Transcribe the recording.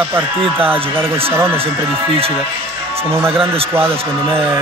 La partita, giocare col Saronno è sempre difficile, sono una grande squadra, secondo me.